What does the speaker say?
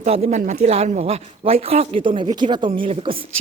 ตอนที่มันมาที่ร้านมันบอกว่า White Clock อยู่ตรงไหนพี่คิดว่าตรงนี้เลยพี่ก็